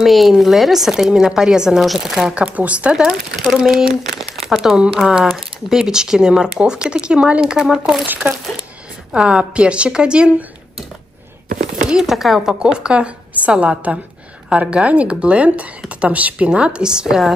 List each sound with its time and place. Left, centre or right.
0.0 s speech: centre
1.8 s speech: centre
2.4 s a woman's voice: right
3.4 s speech: centre
7.5 s speech: centre
9.1 s a woman's voice: centre
11.9 s a woman's voice: centre